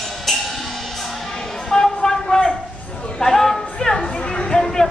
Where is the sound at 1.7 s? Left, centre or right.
Centre.